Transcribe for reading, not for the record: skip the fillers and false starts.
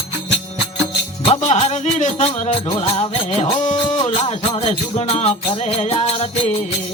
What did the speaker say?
બાબા હરવીર summer ઢોળાવે હો, લાશો રે સુગણો કરે આરતી.